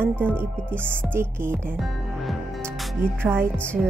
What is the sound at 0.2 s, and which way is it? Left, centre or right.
Music, centre.